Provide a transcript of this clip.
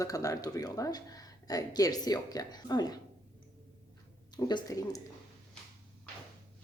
Kadar duruyorlar. Gerisi yok yani. Öyle. Göstereyim dedim.